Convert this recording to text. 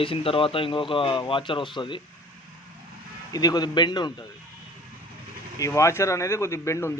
వేసిన తర్వాత ఇంకొక వాచర్ వస్తుంది. ఇది కొద్ది బెండ్ ఉంటుంది. ఈ వాచర్ అనేది కొద్ది బెండ్ ఉంది.